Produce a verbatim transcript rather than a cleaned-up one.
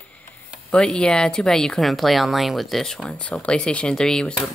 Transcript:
But yeah, too bad you couldn't play online with this one. So PlayStation three was a little